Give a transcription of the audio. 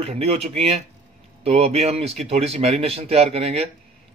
ठंडी हो चुकी हैं, तो अभी हम इसकी थोड़ी सी मैरिनेशन तैयार करेंगे।